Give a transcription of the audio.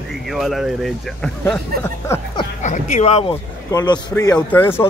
Y yo a la derecha. Aquí vamos con los frías. Ustedes son.